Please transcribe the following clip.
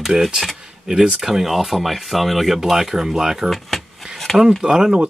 Bit. It is coming off on my thumb. It'll get blacker and blacker. I don't know what